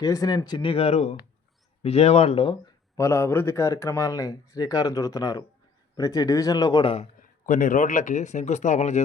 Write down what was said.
కేశినేని చిన్ని గారు విజయవాడలో పలు అభివృద్ధి కార్యక్రమాలని శ్రీకారం చుడుతున్నారు. ప్రతి డివిజన్లో కూడా కొన్ని రోడ్లకి శంకుస్థాపన.